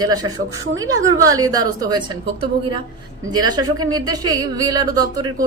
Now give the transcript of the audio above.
জেলাশাসক সুনীল আগরওয়ালের দ্বারস্থ হয়েছেন ভুক্তভোগীরা। জেলাশাসকের নির্দেশেই বিএলআরও দপ্তরের।